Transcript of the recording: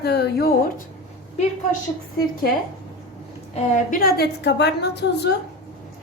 Yoğurt, bir kaşık sirke, bir adet kabartma tozu.